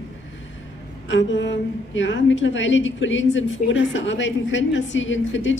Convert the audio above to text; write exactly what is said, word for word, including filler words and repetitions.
Aber ja, mittlerweile die Kollegen sind froh, dass sie arbeiten können, dass sie ihren Kredit